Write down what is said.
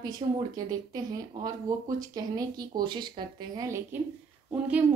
पीछे मुड़ के देखते हैं और वो कुछ कहने की कोशिश करते हैं, लेकिन उनके।